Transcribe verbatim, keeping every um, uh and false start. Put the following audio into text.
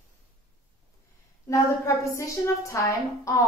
Now the preposition of time, on.